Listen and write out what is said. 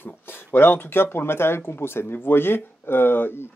Voilà en tout cas pour le matériel qu'on possède. Mais vous voyez,